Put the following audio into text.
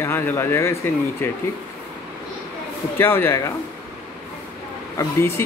यहाँ चला जाएगा इसके नीचे, ठीक। तो क्या हो जाएगा, अब डीसी।